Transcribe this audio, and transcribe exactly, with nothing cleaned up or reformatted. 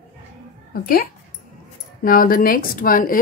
Okay. Now the next one is.